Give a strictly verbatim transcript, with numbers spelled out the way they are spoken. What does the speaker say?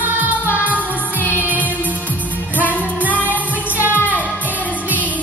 Вам усім. Хай минає печаль і розвіється.